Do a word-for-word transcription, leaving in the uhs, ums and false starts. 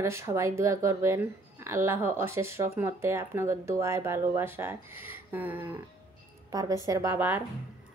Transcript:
সবাই দোয়া করবেন, আল্লাহ অশেষ রহমতে আপনাদের দোয়ায় ভালোবাসায় পারভেজের বাবার।